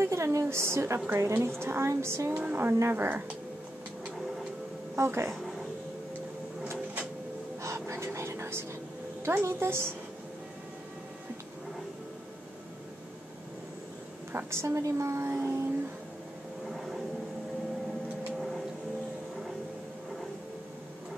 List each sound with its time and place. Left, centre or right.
0.0 s a woman's voice: right
0.9 s speech: right
1.2 s a woman's voice: right
2.5 s speech: right
4.9 s a woman's voice: right
7.8 s vehicle: right
9.2 s a woman's voice: right
14.3 s a woman's voice: right
15.2 s speech: right
16.7 s vehicle: centre